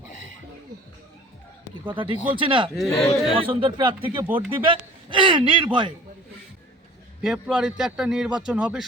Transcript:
কি কথা ঠিক বলছি না? পছন্দের প্রার্থীকে ভোট দিবে নির্ভয়ে। ফেব্রুয়ারিতে একটা নির্বাচন হবে।